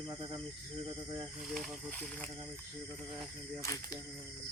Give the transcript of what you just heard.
মাতা কা মিষ্টি সুরের কথা কয় আসনে দেয়া পড়তে, মাতা কা মিষ্টি সুরের কথা কয় আসনে দেয়া পড়তে।